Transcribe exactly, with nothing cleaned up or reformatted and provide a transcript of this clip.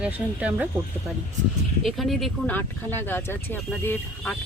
আমরা করতে পারি। এখানে দেখুন আটখানা গাছ আছে, আপনাদের আট।